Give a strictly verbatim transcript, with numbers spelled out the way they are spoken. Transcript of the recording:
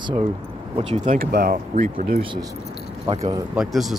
So what you think about reproduces. Like a, like this is.